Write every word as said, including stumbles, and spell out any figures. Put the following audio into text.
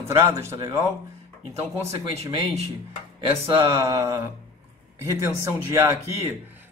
Entradas, tá legal? Então, consequentemente, essa retenção de ar aqui.